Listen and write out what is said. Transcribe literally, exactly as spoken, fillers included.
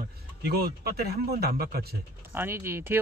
이거 배터리 한 번도 안 바꿨지? 아니지.